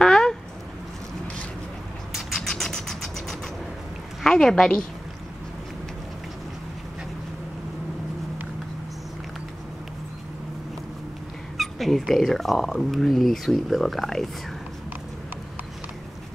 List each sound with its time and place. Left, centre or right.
0.0 s a sound: centre
2.1 s vehicle: centre
4.2 s a woman's voice: centre
11.5 s speech: centre